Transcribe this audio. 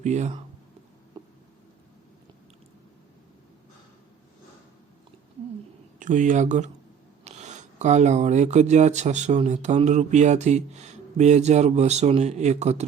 રૂપિયા. જોઈએ આગળ, કાલાવાડ 1603 રૂપિયાથી 2231.